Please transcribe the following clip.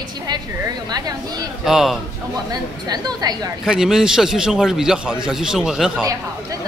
棋牌室，有麻将机。哦，我们全都在院里。看你们社区生活是比较好的，小区生活很好。特别好，真的。